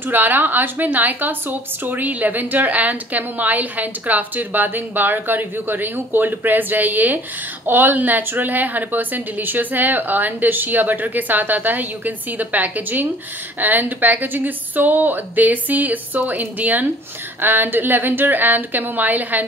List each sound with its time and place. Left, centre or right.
0.1 s a woman's voice: right